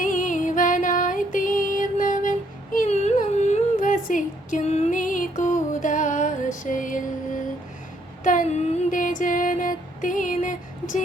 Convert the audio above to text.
ജീവനായി തീർന്നവൻ ഇന്നും വസിക്കുന്നീ കൂദാശയിൽ. തന്റെ ജനത്തിന്.